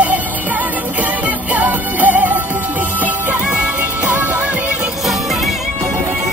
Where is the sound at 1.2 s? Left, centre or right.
Right.